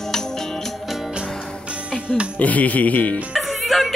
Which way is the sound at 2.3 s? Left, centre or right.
Left.